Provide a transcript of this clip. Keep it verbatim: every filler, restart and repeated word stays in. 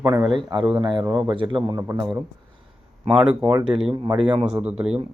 விற்பனை விலை அறுபதனாயிரம் ரூபா பட்ஜெட்டில் முன்ன பின்ன வரும். மாடு குவாலிட்டிலையும் மடிகாம்பு சுத்தத்துலேயும்.